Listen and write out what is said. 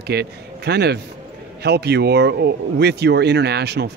Kind of help you or with your international